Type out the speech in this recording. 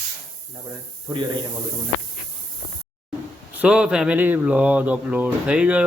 એટલે આપણે થોડી વાર રહીને મળું તમને. સો family, vlog upload થઈ ગયો.